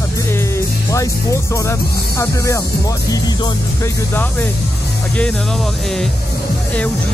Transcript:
I've got live sports on everywhere, a lot of TVs on, it's quite good that way. Again, another LG.